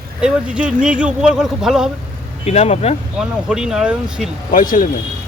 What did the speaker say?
এবার যে নিয়ে গিয়ে উপকার করে খুব ভালো হবে। কি নাম আপনার? আমার নাম হরিনারায়ণ শীল। কয় ছেলে মেয়ে?